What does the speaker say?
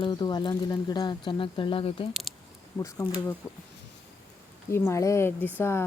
ಅದು ಅಲ್ಲೊಂದು ಇಲ್ಲೊಂದು ಗಿಡ ಚೆನ್ನಾಗಿ ತೆಳ್ಳಾಗೈತೆ, ಬಿಡ್ಸ್ಕೊಂಬಿಡ್ಬೇಕು. ಈ ಮಳೆ ದಿವಸ.